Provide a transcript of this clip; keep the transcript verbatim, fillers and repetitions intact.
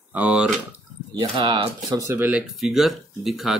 और यहाँ आप सबसे पहले एक फिगर दिखा।